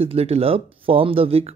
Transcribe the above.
Is little up, form the wick.